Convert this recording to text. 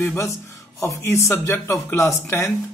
Syllabus of each subject of class 10th.